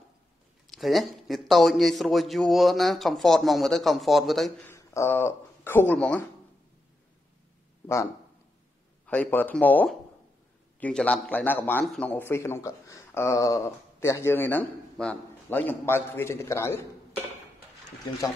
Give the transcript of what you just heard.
ឃើញទេវាតូចងាយស្រួលយួរណា comfort ហ្មងមើលទៅ comfort មើលទៅcool ហ្មងណាបាទហើយប្រើថ្មយើងចល័តកន្លែងណាក៏បានក្នុង office ក្នុងផ្ទះយើងឯហ្នឹងបាទឥឡូវខ្ញុំបើកទ្វារចេញទៅក្រៅយើងចង់។